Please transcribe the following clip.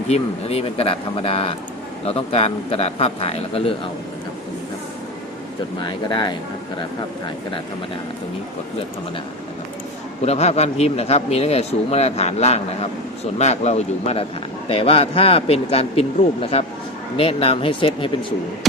พิมพ์อันนี้เป็นกระดาษธรรมดา เราต้องการกระดาษภาพถ่ายเราก็เลือกเอานะครับตรงนี้ครับ จดหมายก็ได้นะครับ กระดาษภาพถ่ายกระดาษธรรมดา ตรงนี้กดเลือกธรรมดานะครับ คุณภาพการพิมพ์นะครับ มีตั้งแต่สูงมาตรฐานล่างนะครับ ส่วนมากเราอยู่มาตรฐาน แต่ว่าถ้าเป็นการพิมพ์รูปนะครับ แนะนำให้เซตให้เป็นสูง